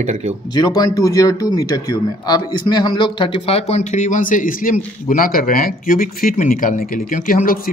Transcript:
Metre cube. 0.202 metre cube में। अब इसमें हम लोग 35.31 से इसलिए गुना कर रहे हैं क्यूबिक फीट में निकालने के लिए, क्योंकि हम लोग।